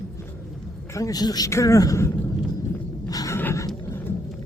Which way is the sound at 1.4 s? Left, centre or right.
Left.